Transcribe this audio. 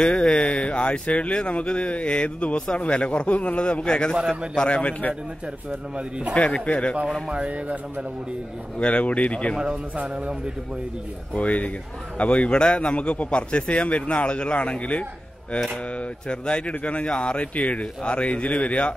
ആഴ്ചയിൽ നമുക്ക് ഏത് ദിവസമാണ് വില കുറവ് എന്നുള്ളത് നമുക്ക് ഏകദേശം പറയാൻ പറ്റില്ല. ചരക്ക് വരണ മാതിരി. അവിടെ മഴ കാരണം വില കൂടിയിരിക്കുകയാണ്. വില കൂടിയിരിക്കുകയാണ്. മഴ വന്ന സാധനങ്ങൾ കംപ്ലീറ്റ് പോയിരിക്കുകയാണ്. അപ്പോൾ ഇവിടെ നമുക്കിപ്പോൾ പർച്ചേസ് ചെയ്യാൻ വരുന്ന ആളുകളാണെങ്കിൽ ചെറുതായിട്ട് എടുക്കുകയാണെങ്കിൽ 6 to 7 ആ റേഞ്ചിൽ വരിക.